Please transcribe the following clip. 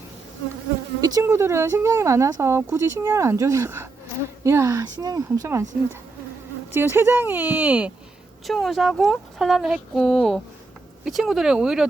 이 친구들은 식량이 많아서 굳이 식량을 안 줘도 될것 같아요. 이야, 식량이 엄청 많습니다. 지금 세 장이 충을 싸고 산란을 했고, 이 친구들은 오히려.